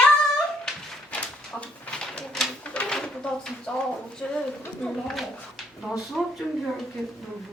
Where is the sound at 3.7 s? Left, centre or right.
Centre.